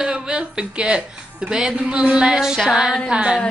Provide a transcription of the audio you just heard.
Will forget the way the moonlight shine upon.